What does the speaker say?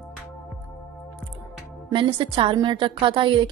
मैंने इसे 4 मिनट रखा था। ये देखिए।